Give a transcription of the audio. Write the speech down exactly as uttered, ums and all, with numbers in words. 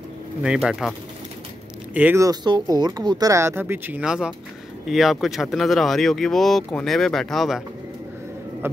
नहीं बैठा। एक दोस्तों और कबूतर आया था अभी चीना सा, ये आपको छत नज़र आ रही होगी, वो कोने पे बैठा हुआ है।